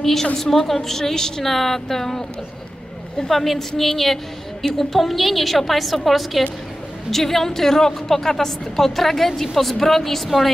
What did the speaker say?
Miesiąc mogą przyjść na to upamiętnienie i upomnienie się o państwo polskie, dziewiąty rok po tragedii, po zbrodni smoleńskiej.